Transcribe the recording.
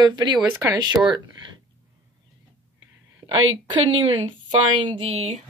The video was kind of short. I couldn't even find the